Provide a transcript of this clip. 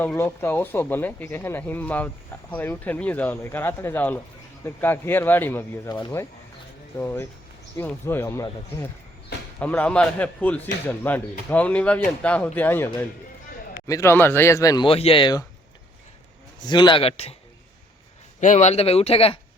Vlog તો ઓછો બને કે હે ને હિમમાં હવે ઉઠીને બીજું જવાનું હોય, કાં રાત્રે જવાનું હોય ને કાં ઘેર વાડીમાં બીજું જવાનું હોય. તો એવું જોઈ હમણાં તો ઘેર હમણાં અમારે હે ફૂલ સિઝન માંડવી, ઘઉંની વાવીએ ને ત્યાં સુધી અહીંયા જ આવી. મિત્રો, અમારે જયેશભાઈ મોહિયા આવ્યો જુનાગઢ. ક્યાંય માલદેભાઈ ઉઠે કા?